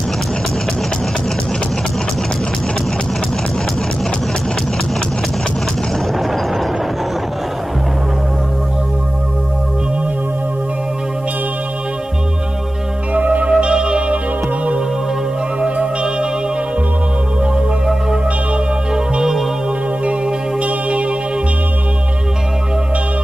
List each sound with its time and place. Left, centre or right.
13.1 s music: right
13.5 s music: right
15.6 s music: right
20.6 s music: right